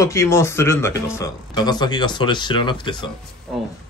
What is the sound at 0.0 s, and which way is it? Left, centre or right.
Speech, centre.